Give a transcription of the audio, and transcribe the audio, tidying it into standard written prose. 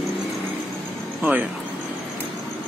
Oh ya.